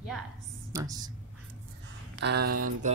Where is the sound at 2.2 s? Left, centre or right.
Right.